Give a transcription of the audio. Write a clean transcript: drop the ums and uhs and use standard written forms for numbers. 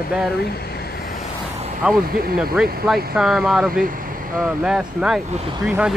Battery. I was getting a great flight time out of it last night with the 300.